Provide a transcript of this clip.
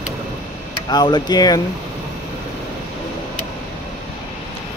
Out again.